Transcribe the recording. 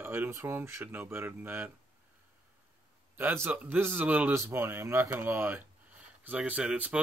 Items for him. Should know better than that. This is a little disappointing, I'm not gonna lie. Because like I said, it's supposed